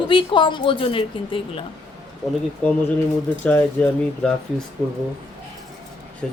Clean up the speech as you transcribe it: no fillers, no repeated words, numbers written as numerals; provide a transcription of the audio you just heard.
খুবই কম ওজনের কিন্তু এগুলো। অনেকে কম ওজনের মধ্যে চায় যে আমি রাফ ইউজ করব।